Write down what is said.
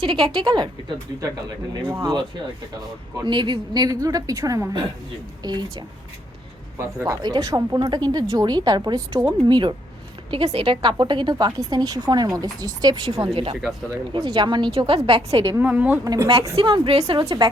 এটা কি একটাই কালার? এটা দুইটা কালার, একটা নেভি ব্লু আছে আর একটা colour. Navy ব্লুটা পিছনে মনে হয়। জি। এই যে। পাথরের কাজ। এটা সম্পূর্ণটা কিন্তু জরি, তারপরে স্টোন, মিরর, ঠিক আছে? এটার কাপড়টা কিন্তু পাকিস্তানি শিফনের মধ্যে, স্টেপ শিফন যেটা। নিচে কাজটা দেখেন। ঠিক আছে, জামার নিচেও কাজ, ব্যাক সাইডে, মানে ম্যাক্সিমাম ড্রেসের হচ্ছে ব্যাক।